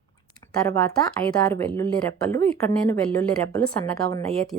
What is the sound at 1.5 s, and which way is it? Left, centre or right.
A woman's voice, centre.